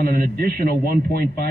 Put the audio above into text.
An additional 1.5.